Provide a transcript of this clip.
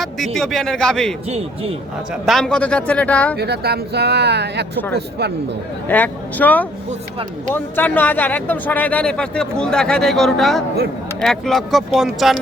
দ্বিতীয় বিয়ানের গাভী। জি জি। আচ্ছা, দাম কত যাচ্ছেন এটা? এটা দাম চাওয়া 155। 155,000। একদম সরাই দেন, এপাশ থেকে ফুল দেখায় দেয় গরুটা। 1,55।